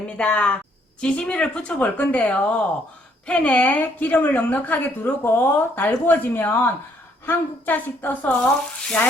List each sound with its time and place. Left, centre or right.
0.2 s speech: left
1.8 s speech: left
8.4 s speech: left